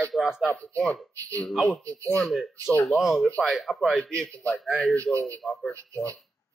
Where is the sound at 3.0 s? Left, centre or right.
Centre.